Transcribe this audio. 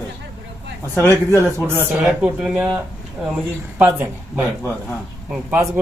सगळे किती झाले टोटल? सगळ्या टोटल म्या म्हणजे पाच झाल्या. बर बर हां. मग पाच.